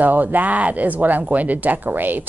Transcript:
So that is what I'm going to decorate.